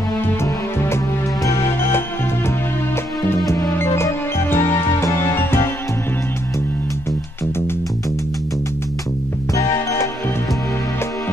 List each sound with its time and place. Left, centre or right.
1.4 s music: left
3.7 s music: left